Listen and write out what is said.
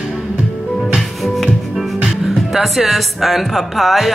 Das hier ist ein Papaya.